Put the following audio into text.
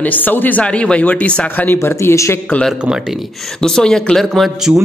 અને સૌથી સારી વહીવટી શાખાની ભરતી એ છે ક્લર્ક માટેની. દોસ્તો, અહીંયા ક્લર્કમાં જૂનિયર